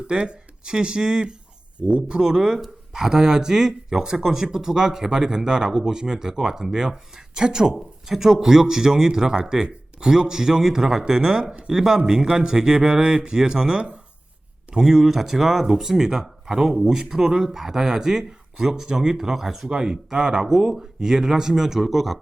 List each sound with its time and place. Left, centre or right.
0.1 s speech: right